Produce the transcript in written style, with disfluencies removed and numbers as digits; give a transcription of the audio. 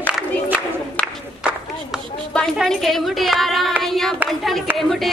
बन ठन के मुटियारां आइयां, बन ठन के।